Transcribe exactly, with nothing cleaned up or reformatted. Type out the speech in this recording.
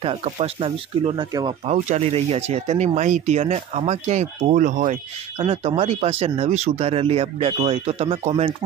કપાસના વીસ કિલોના કેવા ભાવ ચાલી રહ્યા છે તેની માહિતી અને આમાં ક્યાંય ભૂલ હોય અને તમારી પાસે નવી સુધારેલી અપડેટ હોય તો તમે કોમેન્ટમાં.